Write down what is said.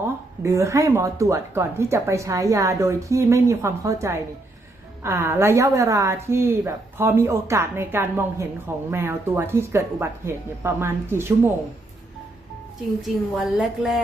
หรือให้หมอตรวจก่อนที่จะไปใช้ยาโดยที่ไม่มีความเข้าใจนี่ ระยะเวลาที่แบบพอมีโอกาสในการมองเห็นของแมวตัวที่เกิดอุบัติเหตุเนี่ยประมาณกี่ชั่วโมง จริง ๆ วันแรก